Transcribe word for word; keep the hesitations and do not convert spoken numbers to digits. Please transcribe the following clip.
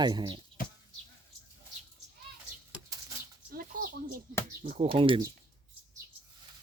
ให้ มันโคของเด็ด มันคู่ของเด่น